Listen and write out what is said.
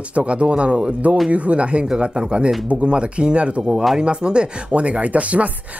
とかどうなの、どういう風な変化があったのかね、僕まだ気になるところがありますので、お願いいたします。